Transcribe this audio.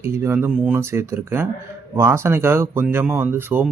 இது வந்து 3 சேர்த்துருக்கேன். வாசனைக்காக கொஞ்சமாக வந்து சோம்பு.